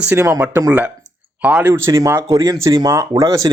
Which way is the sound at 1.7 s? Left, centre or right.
Right.